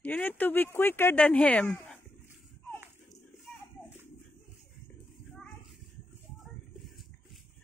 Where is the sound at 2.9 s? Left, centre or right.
Left.